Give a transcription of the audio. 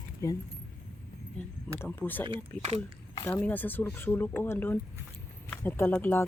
Yan. Yan. Matang pusa yan, people. Dami nga sa sulok-sulok, oh, andun. Nagkalaglag.